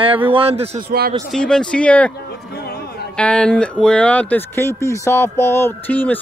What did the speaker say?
Hi everyone, this is Robert Stevens here. And we're at this KP softball team is